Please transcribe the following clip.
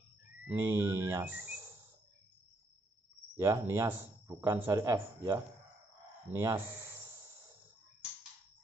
Nias. Ya, Nias, bukan seri F ya. Nias.